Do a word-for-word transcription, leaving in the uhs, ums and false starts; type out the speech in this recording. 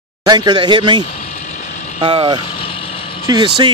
Tanker that hit me. Uh, as you can see,